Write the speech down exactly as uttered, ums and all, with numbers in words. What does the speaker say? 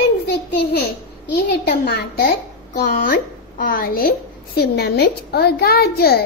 देखते हैं। ये है टमाटर, कॉर्न, ऑलिव, शिमला मिर्च और गाजर।